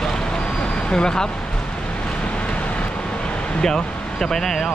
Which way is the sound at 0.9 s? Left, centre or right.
Centre.